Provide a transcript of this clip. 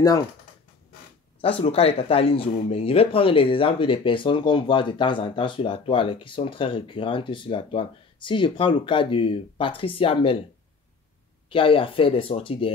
Maintenant, ça c'est le cas de Tata Aline Nzomo. Je vais prendre les exemples des personnes qu'on voit de temps en temps sur la toile, qui sont très récurrentes sur la toile. Si je prends le cas de Patricia Mel, qui a eu à faire des sorties.